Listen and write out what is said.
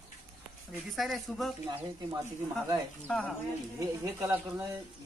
म्हणजे दिसायला सुबक. आहे ते मातीची महाग आहे. हा, हा. पण हे कला करणं.